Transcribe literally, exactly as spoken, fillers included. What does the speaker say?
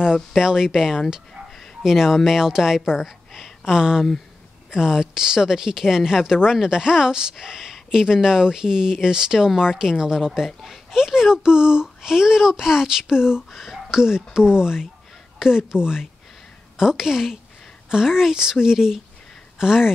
A belly band, you know, a male diaper, um, uh, so that he can have the run of the house, even though he is still marking a little bit. Hey, little boo. Hey, little patch boo. Good boy. Good boy. Okay. All right, sweetie. All right.